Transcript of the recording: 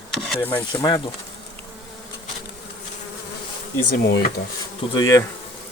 Це є менше меду. І зимою так. Тут є.